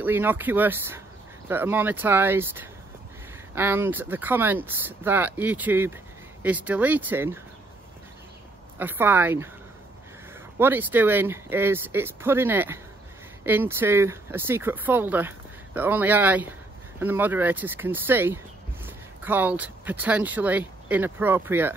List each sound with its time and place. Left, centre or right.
0.0 s speech: centre
8.7 s speech: centre
10.6 s speech: centre